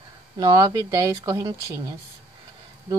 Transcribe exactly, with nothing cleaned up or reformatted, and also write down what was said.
nove, dez correntinhas.